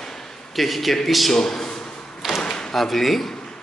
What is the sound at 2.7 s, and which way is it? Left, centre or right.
Speech, centre.